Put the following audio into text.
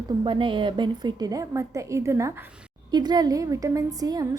ತುಂಬಾ ಬೆನಿಫಿಟ್ ಇದೆ. ಮತ್ತು ಇದರಲ್ಲಿ ವಿಟಮಿನ್ ಸಿ ಅಂಶ.